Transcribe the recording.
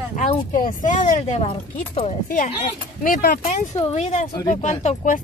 Aunque sea del de barquito, decía. Mi papá en su vida supo cuánto cuesta.